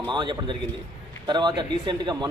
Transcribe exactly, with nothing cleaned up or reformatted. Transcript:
మామ చెప్పడం జరిగింది. తర్వాత డీసెంట్గా మొన్న.